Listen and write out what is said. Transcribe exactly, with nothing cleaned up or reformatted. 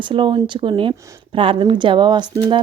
మనసులో ఉంచుకుని ప్రార్థనకు జవాబు వస్తుందా?